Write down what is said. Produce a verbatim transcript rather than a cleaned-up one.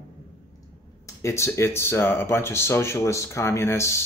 It's, it's uh, a bunch of socialist communists.